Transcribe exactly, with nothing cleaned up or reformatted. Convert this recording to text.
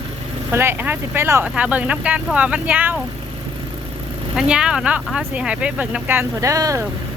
พอแหละเฮาสิไปเลาะถ้าเบิ่งน้ำกันเพราะว่ามันยาว มันยาวเนาะเฮาสิให้ไปเบิ่งน้ำกันพุ่นเด้อ